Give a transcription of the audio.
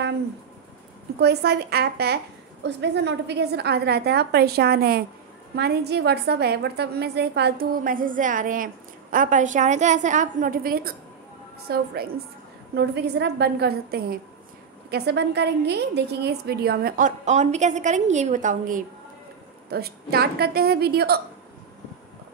कोई सा भी ऐप है उसमें से नोटिफिकेशन आता रहता है, आप परेशान हैं। मान लीजिए व्हाट्सअप है, व्हाट्सअप में से फालतू मैसेज आ रहे हैं और आप परेशान हैं, तो ऐसे आप नोटिफिकेशन आप बंद कर सकते हैं। कैसे बंद करेंगे देखेंगे इस वीडियो में, और ऑन भी कैसे करेंगे ये भी बताऊंगी। तो स्टार्ट करते हैं वीडियो।